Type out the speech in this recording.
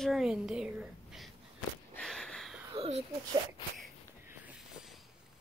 Are in there. Let's go check.